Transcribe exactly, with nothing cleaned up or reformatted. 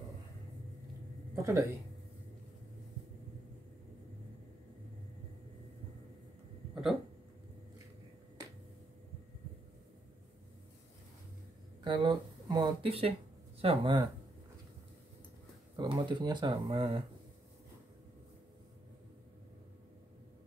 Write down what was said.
Padha ndak iki? Padha? Kalau motif sih sama. Kalau motifnya sama.